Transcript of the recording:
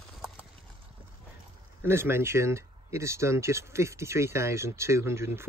And as mentioned, it has done just 53,200.